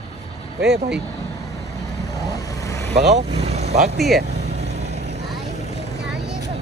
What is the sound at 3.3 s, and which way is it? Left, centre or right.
Vehicle, right.